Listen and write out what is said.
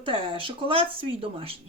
Те, шоколад свій домашній.